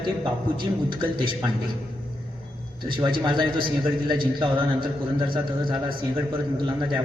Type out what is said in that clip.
ते बापूजी मुदगल देशपांडे. तर शिवाजी महाराजांनी तो सिंहगड किल्ला जिंकला होता. नंतर पुरंदरचा तह झाला, सिंहगड परत मुघलांना द्यावा.